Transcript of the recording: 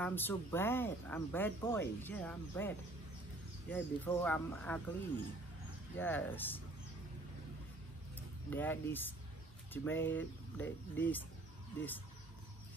I'm so bad. I'm bad boy. Yeah, I'm bad. Yeah, before I'm ugly. Yes. There this to me this.